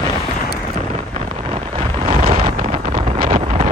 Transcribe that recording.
(no speech)